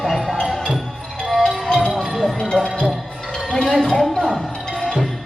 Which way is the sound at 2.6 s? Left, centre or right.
Left.